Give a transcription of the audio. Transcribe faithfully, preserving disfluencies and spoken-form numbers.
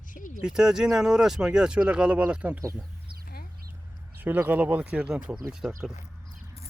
Şey yok. Biteciyle uğraşma, gel şöyle kalabalıktan topla. Şöyle kalabalık yerden topla iki dakikada.